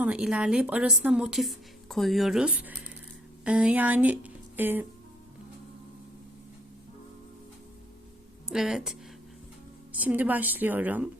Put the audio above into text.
Sonra ilerleyip arasına motif koyuyoruz. Yani evet. Şimdi başlıyorum.